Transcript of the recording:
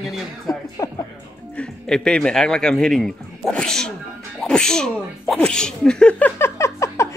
Any of the tags. Hey, Pavement, act like I'm hitting you. Whoosh, whoosh, whoosh.